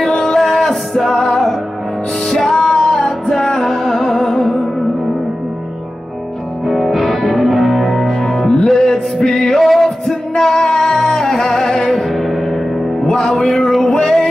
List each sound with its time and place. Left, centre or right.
0.0 s music: left
6.7 s music: centre
8.1 s music: centre
12.1 s music: centre
13.0 s music: left
13.3 s a sound: centre